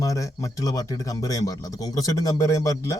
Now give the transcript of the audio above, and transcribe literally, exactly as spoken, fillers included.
മറ്റുള്ള പാർട്ടിയായിട്ട് കമ്പയർ ചെയ്യാൻ പാടില്ല. അത് കോൺഗ്രസായിട്ടും കമ്പയർ ചെയ്യാൻ പാടില്ല.